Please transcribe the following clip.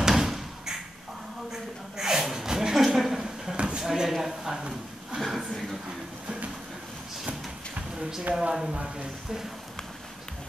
あ、いやいや、内側に曲げて。